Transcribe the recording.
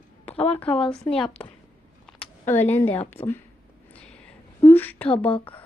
Sabah kahvaltısını yaptım. Öğlen de yaptım. 3 tabak.